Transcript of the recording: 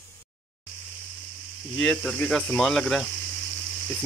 ये तड़के का सामान लग रहा है।